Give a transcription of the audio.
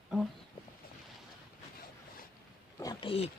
เอา ยับไปอีก